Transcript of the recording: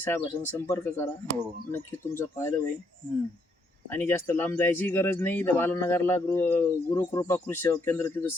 साहेबांसंग संपर्क करा. हो. नक्की तुमचा फायदा होईल. आणि जास्त लांब जायची गरज नाही. इथं बालानगरला गुरुकृपा कृषी सेवा केंद्र तिथं.